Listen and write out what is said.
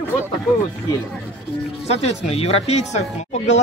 Вот такой вот хелен. Соответственно, европейцев по голове.